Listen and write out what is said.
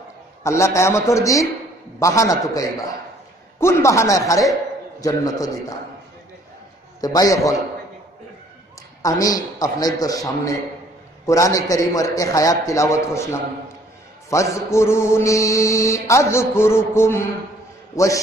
আল্লায় কিয়ামতর দিন বাহানা তুকাইবা, কুন বাহানায় কারে জন্নতো দিতাম। তে ভাই অকল, আমি আপনাইনতর সামনে কোরআনে করিমর এক আয়াত তিলাওয়াত করছিলাম, "ফাজকুরুনি আযকুরুকুম।"